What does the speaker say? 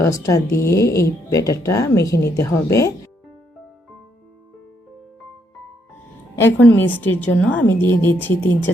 সসটা দিয়ে এই ব্যাটারটা মেখে নিতে হবে। এখন মিষ্টির জন্য আমি দিয়ে দিচ্ছি 3 চা